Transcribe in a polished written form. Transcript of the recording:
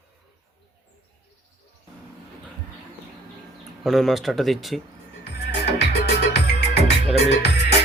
হর্নের মাস্টারটা দিচ্ছি। এটা মিড।